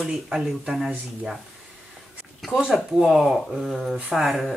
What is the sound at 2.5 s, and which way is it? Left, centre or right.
Speech, centre.